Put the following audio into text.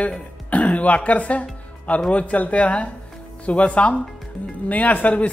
Walker से और रोज चलते रहें सुबह शाम। नया सर्विस।